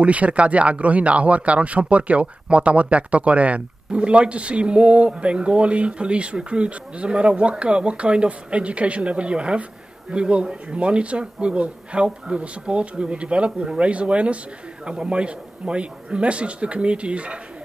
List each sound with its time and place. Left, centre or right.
0.0 s a man's voice: right